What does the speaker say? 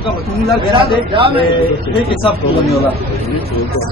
Ama ünlüler genelde fake hesap kullanıyorlar.